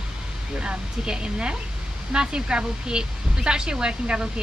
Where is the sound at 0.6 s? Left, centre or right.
Right.